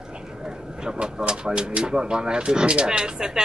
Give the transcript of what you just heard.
Egy csapattal akar jönni, így van? Van lehetősége? Persze.